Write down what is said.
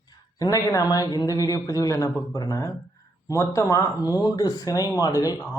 இன்றைக்கி நாம் இந்த வீடியோ பதிவில் என்ன பார்க்க போகிறோன்னா, மொத்தமாக 3 சினை மாடுகள்.